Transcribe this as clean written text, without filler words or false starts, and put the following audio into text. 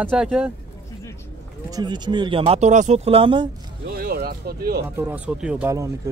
Qancha, aka? 303. 303 ming yurgan. Motor расход qiladimi? Yo'q, расход i yo'q. Motor расход i yo'q, balonni.